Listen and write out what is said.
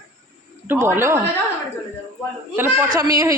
একটু বলো। তাহলে পচা মেয়ে হয়ে।